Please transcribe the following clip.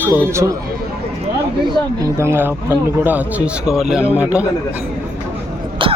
చూసుకోవచ్చు. ఈ విధంగా పళ్ళు కూడా చూసుకోవాలి అన్నమాట.